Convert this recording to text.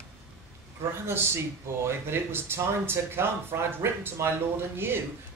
Gramercy, boy, but it was time to come, for I had written to my lord and you.